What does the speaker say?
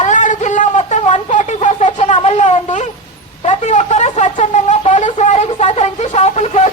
పల్నాడు జిల్లా మొత్తం 144 సెక్షన్ అమల్లో ఉంది. ప్రతి ఒక్కరూ స్వచ్ఛందంగా పోలీసు వారికి సహకరించి షాపులు క్లోజ్.